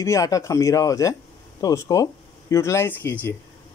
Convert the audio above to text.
भी आटा खमीरा हो जाए तो उसको यूटिलाइज़ कीजिए।